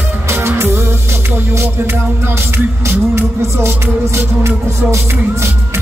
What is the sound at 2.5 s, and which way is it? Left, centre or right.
Music, right.